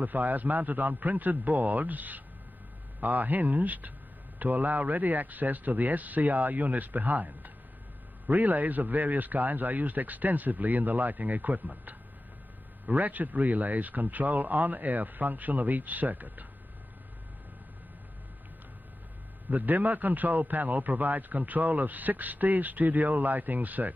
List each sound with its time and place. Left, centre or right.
0.0 s a man's voice: right
12.8 s a man's voice: right
19.5 s a man's voice: right